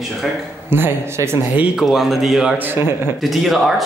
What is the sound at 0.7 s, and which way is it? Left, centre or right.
Speech, right.